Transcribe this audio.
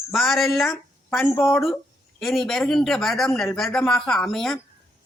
வாரெல்லாம் பண்போடு இனி வருகின்ற வருடம் நல்வருடமாக அமைய.